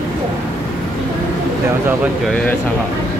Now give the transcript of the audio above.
2时分9月3号。